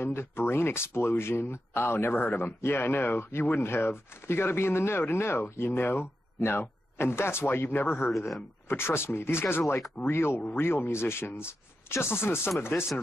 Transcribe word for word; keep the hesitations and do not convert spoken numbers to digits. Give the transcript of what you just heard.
Brain Explosion. Oh, never heard of them. Yeah, I know. You wouldn't have. You gotta be in the know to know, you know? No. And that's why you've never heard of them. But trust me, these guys are like real, real musicians. Just listen to some of this and